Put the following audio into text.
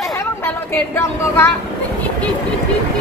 Emang melok gendong kok, Kak.